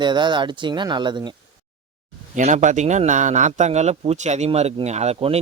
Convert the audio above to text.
ஏதாவது அடிச்சிங்கன்னா நல்லதுங்க. ஏன்னா பார்த்தீங்கன்னா நாத்தாங்கால பூச்சி அதிகமாக இருக்குங்க. அதை கொண்டு.